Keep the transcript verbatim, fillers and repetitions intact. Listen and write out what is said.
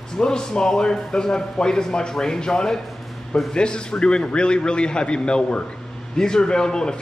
It's a little smaller, doesn't have quite as much range on it, but this is for doing really, really heavy millwork. These are available in a